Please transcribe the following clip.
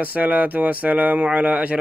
الصلاة والسلام على أشرف.